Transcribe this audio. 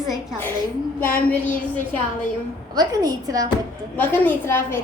Zekalıyım. Ben bir geri zekalıyım. Bakın itiraf etti. Bakın itiraf.